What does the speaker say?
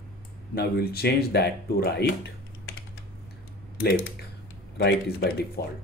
Now we'll change that to right, left. Right is by default.